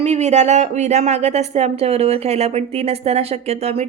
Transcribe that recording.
मी वीरा मागत असते आमच्याबरोबर खायला, पण ती नसताना शक्यतो आम्ही.